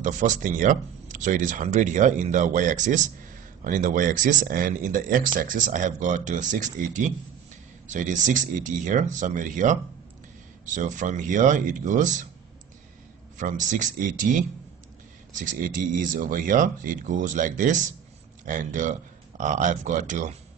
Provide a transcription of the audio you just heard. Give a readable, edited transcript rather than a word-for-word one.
The first thing here, so it is 100 here in the y-axis, and in the y-axis, and in the x-axis I have got 680. So it is 680 here, somewhere here. So from here it goes from 680, 680 is over here, it goes like this, and I've got to